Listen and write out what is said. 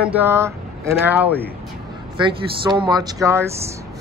And Allie, thank you so much, guys.